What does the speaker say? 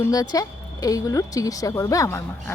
গাছে, এইগুলোর চিকিৎসা করবে আমার মা।